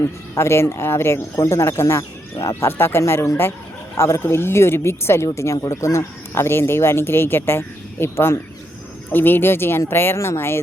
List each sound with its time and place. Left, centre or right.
0.0 s speech: left